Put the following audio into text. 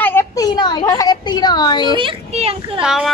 FC หน่อยทักทาย FC หน่อย ลุยเกียงคืออะไร